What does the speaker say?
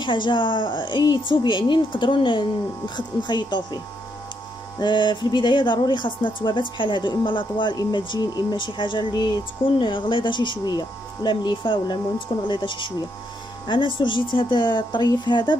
حاجة، اي ثوب يعني نقدروا نخيطوا فيه. في البداية ضروري خاصنا توابات بحال هادو، اما la toile اما جين اما شي حاجة اللي تكون غليظة شي شوية، ولا مليفه ولا المهم تكون غليظة شي شوية. أنا سرجيت هذا الطريف هذا.